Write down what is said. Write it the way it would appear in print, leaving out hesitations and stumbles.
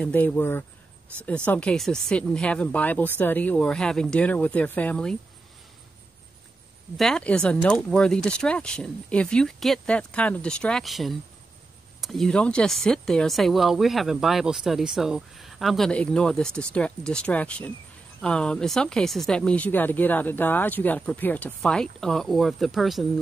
And they were, in some cases, sitting having Bible study or having dinner with their family. That is a noteworthy distraction. If you get that kind of distraction, you don't just sit there and say, well, we're having Bible study, so I'm going to ignore this distraction. In some cases, that means you got to get out of Dodge. You got to prepare to fight, or if the person